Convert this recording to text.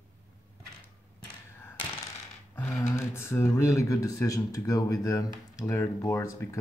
It's a really good decision to go with the layered boards, because